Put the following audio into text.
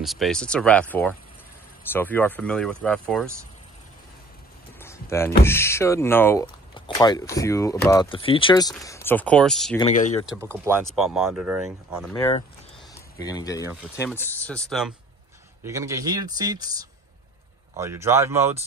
Space. It's a RAV4. So if you are familiar with RAV4s, then you should know quite a few about the features. So of course, you're going to get your typical blind spot monitoring on the mirror. You're going to get your infotainment system. You're going to get heated seats, all your drive modes.